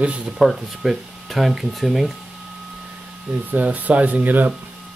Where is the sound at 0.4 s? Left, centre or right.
Centre.